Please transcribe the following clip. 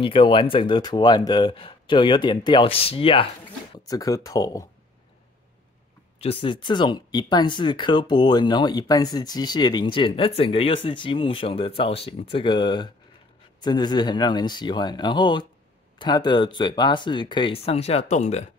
一个完整的图案的，就有点掉漆呀。这颗头就是这种一半是柯博文，然后一半是机械零件，那整个又是积木熊的造型，这个真的是很让人喜欢。然后它的嘴巴是可以上下动的。